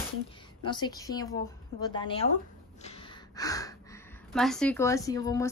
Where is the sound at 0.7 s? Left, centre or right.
Centre.